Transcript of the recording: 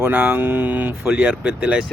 Ng foliar fertilizer.